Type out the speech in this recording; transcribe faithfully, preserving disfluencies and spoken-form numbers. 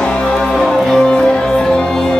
(no speech)